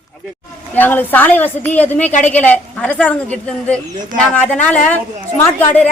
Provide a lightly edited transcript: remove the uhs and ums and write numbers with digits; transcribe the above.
எங்களுக்கு சாலை வசதி எதுவுமே கிடைக்கல அரசாங்கம் கிட்ட இருந்து. நாங்க அதனால ஸ்மார்ட் கார்டு.